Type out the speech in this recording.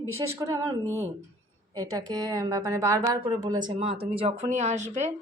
বিশেষ করে আমার মেয়ে এটাকে মানে বারবার করে বলেছে, মা তুমি যখনই আসবে।